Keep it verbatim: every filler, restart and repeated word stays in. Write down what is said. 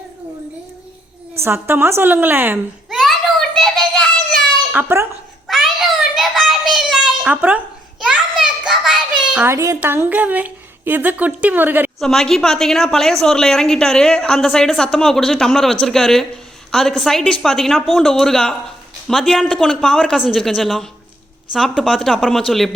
சத்தமாக சொல்லுங்களேன். அப்புறம் அப்புறம் அடிய தங்கமே, இது குட்டி முருகர். ஸோ மகி பார்த்தீங்கன்னா பழைய சோறில் இறங்கிட்டாரு. அந்த சைடு சத்தமாக குடிச்சு டம்ளர் வச்சிருக்காரு. அதுக்கு சைட் டிஷ் பார்த்தீங்கன்னா பூண்டு ஊறுகாய். மத்தியானத்துக்கு உனக்கு பாவற்காய் செஞ்சுருக்கேன் செல்லம். சாப்பிட்டு பார்த்துட்டு அப்புறமா சொல்லு எப்படி.